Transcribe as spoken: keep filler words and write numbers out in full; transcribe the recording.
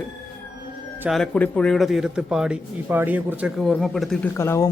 ചാലക്കുടി പുഴയുടെ തീരത്ത് പാടി, ഈ പാടിയെക്കുറിച്ചൊക്കെ ഓർമ്മപ്പെടുത്തിയിട്ട് കലാഭവൻ.